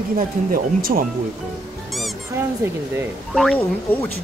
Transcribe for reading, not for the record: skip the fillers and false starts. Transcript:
할 텐데 엄청 안 보일 거예요. 하얀색인데. 오, 오.